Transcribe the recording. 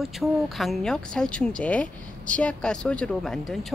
초강력 살충제, 치약과 소주로 만든.